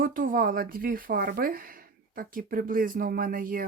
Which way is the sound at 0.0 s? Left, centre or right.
Right.